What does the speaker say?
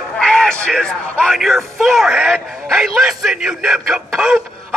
Ashes on your forehead. Hey, listen, you nincompoop.